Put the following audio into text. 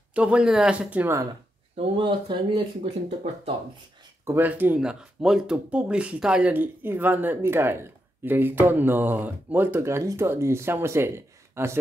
Topolino della settimana, numero 3514, copertina molto pubblicitaria di Ivan Bigarella, il ritorno molto gradito di Siamo Serie, la